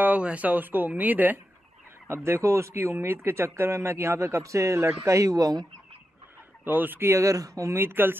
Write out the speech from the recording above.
ऐसा उसको उम्मीद है। अब देखो उसकी उम्मीद के चक्कर में मैं यहाँ पे कब से लटका ही हुआ हूँ। तो उसकी अगर उम्मीद कल।